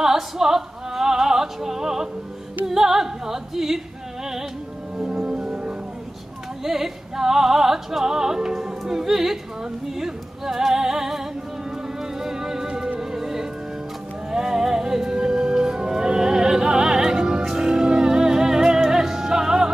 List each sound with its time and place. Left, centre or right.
0.0 s opera: centre
2.6 s music: centre
5.3 s music: right
6.6 s music: centre